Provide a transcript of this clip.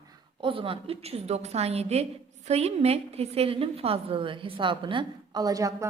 O zaman 397 sayım ve tesellinin fazlalığı hesabını alacaklar.